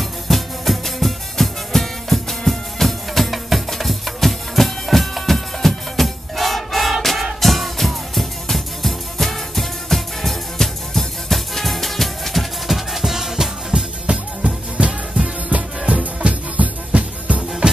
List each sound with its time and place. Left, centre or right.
0.3 s music: centre
13.7 s music: right